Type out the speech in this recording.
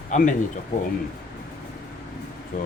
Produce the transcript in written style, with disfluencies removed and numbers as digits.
앞면이 조금.